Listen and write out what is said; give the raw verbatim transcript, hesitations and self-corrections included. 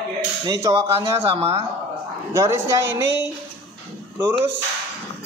Ini cowakannya sama. Garisnya ini lurus.